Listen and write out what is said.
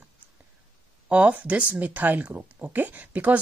of this methyl group. Okay, because